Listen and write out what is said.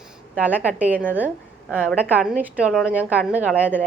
തല കട്ട് ചെയ്യുന്നത്. ഇവിടെ കണ്ണ് ഇഷ്ടമുള്ളതുകൊണ്ട് ഞാൻ കണ്ണ് കളയത്തില്ല.